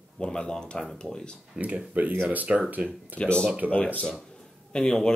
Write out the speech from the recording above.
One of my longtime employees. Okay, but you got to start to build up to that. Oh, yes. So. And you know what?